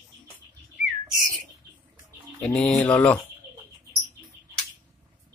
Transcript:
Ini Lolo.